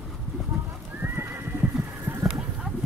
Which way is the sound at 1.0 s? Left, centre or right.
Right.